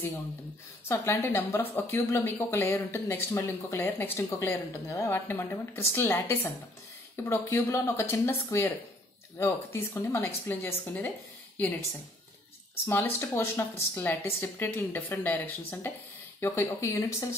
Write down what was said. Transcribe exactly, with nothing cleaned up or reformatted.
ఈజీగా ఉంటుంది. సో అట్లాంటి నెంబర్ ఆఫ్ ఒక క్యూబ్లో మీకు ఒక లేయర్ ఉంటుంది, నెక్స్ట్ మళ్ళీ ఇంకొక లేయర్, నెక్స్ట్ ఇంకొక లేయర్ ఉంటుంది కదా, వాటిని ఏమంటే క్రిస్టల్ లాటిస్ అంటాం. ఇప్పుడు ఒక క్యూబ్లో ఒక చిన్న స్క్వేర్ తీసుకుని మనం ఎక్స్ప్లెయిన్ చేసుకునేది unit cell. Smallest portion of crystal lattice repeated in different directions. అంటే ఒక ఒక యూనిట్ సెల్.